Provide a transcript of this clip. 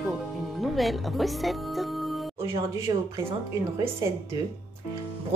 Pour une nouvelle recette. Aujourd'hui, je vous présente une recette de